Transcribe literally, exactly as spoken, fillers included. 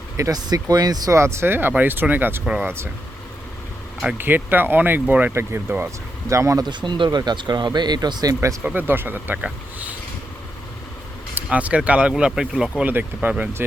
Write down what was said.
এটা সিকোয়েন্সও আছে, আবার স্টোনে কাজ করাও আছে। আর ঘেরটা অনেক বড় একটা ঘের দেওয়া আছে। জামাটা তো সুন্দর করে কাজ করা হবে। এটাও সেম প্রাইস পড়বে দশ হাজার টাকা। আজকের কালারগুলো আপনি একটু লক্ষ্য করলে দেখতে পারবেন যে।